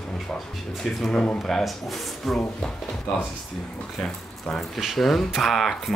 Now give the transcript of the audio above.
Ohne Spaß. Jetzt geht's nur mehr um den Preis. Uff, Bro. Das ist die. Okay. Dankeschön. Fuck,